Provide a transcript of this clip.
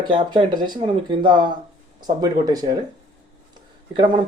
Captcha enter చేసి మనం క్రింద సబ్మిట్ కొట్టేసేయాలి. ఇక్కడ మనం